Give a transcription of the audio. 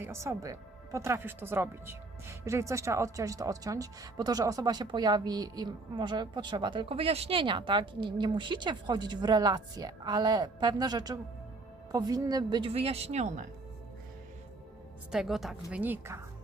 Osoby. Potrafisz to zrobić. Jeżeli coś trzeba odciąć, to odciąć, bo to, że osoba się pojawi i może potrzeba tylko wyjaśnienia, tak? Nie, nie musicie wchodzić w relacje, ale pewne rzeczy powinny być wyjaśnione. Z tego tak wynika.